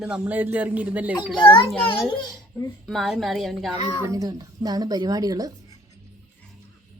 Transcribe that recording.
നമ്മളതിൽ ഇറങ്ങിയിരുന്നല്ലേ പറ്റുള്ളൂ. അതുകൊണ്ട് ഞങ്ങൾ മാറി മാറി അവന് കാവലിരിക്കുന്നതുണ്ട്. ഇതാണ് പരിപാടികൾ.